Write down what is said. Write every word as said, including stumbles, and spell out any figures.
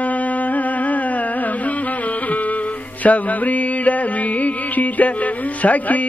ಸವ್ರೀಡಮೀಕ್ಷಿತ ಸಖಿ.